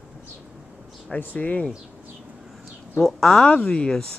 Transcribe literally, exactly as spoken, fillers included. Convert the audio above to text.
I see. Well, obviously.